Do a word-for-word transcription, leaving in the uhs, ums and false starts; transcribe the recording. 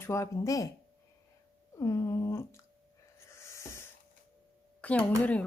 조합인데, 음, 그냥 오늘은.